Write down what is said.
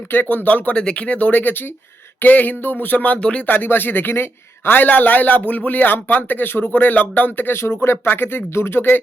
কে কোন দল করে দেখিনি, দৌড়ে গেছি। কে হিন্দু মুসলমান দলিত আদিবাসী দেখিনি। আয়লা লায়লা বুলবুলি আমফান থেকে শুরু করে লকডাউন থেকে শুরু করে প্রাকৃতিক দুর্যোগে।